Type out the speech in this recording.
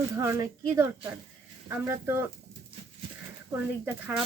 ধরনের কি দরকার? আমরা তো কোনো দিক দিয়ে খারাপ।